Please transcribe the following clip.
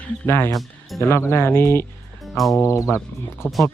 ได้ครับ เดี๋ยวรอบหน้านี่เอาแบบครบๆ